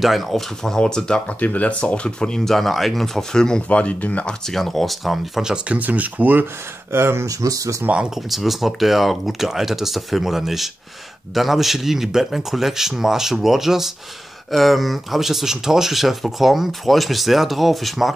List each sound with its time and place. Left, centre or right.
0.0 s speech: centre
0.7 s speech: centre
1.4 s speech: left
3.6 s speech: left
4.3 s speech: centre
5.7 s speech: right
6.9 s speech: right
7.2 s speech: right
8.3 s speech: centre